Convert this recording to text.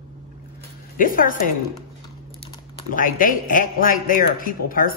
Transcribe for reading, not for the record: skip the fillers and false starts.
This person, like, they act like they're a people person.